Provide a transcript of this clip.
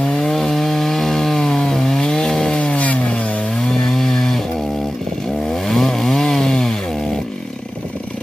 (no speech)